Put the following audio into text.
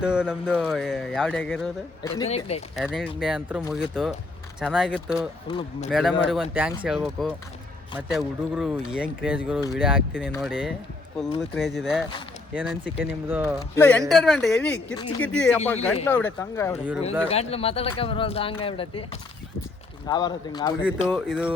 ಇದು ನಮ್ಮದು ಯಾವ ಡೇ ಆಗಿರೋದು? Ethnic day. Ethnic day ಅಂತೂ ಮುಗೀತು, ಚೆನ್ನಾಗಿತ್ತು. ಮೇಡಮ್ ಅವ್ರಿಗೆ ಒಂದು thanks ಹೇಳ್ಬೇಕು. ಮತ್ತು ಹುಡುಗರು ಏನು ಕ್ರೇಜ್ ಗುರು, ವಿಡಿಯೋ ಹಾಕ್ತೀನಿ ನೋಡಿ, ಫುಲ್ ಕ್ರೇಜ್ ಇದೆ. ಏನು ಅನ್ಸಿಕೆ ನಿಮ್ಮದು? ಎಂಟರ್ಟೈನ್ಮೆಂಟ್ ಹೆವಿ, ಕಿಚ್ಚಿ ಕಿಚ್ಚಿ ಅಪ್ಪ, ಗಂಟ್ಲ ಬಿಡತ್ತೆ ಹಂಗ. ಇವ್ರು ಗಂಟ್ಲು ಮಾತಾಡಕ ಬರವಲ್ದು, ಹಂಗ ಆಗ್ಬಿಡತಿ. ಮುಗೀತು ಇದು.